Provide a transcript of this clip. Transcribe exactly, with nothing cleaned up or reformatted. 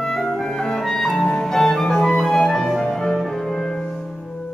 (no speech)